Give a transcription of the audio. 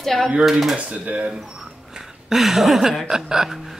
You already missed it, Dad.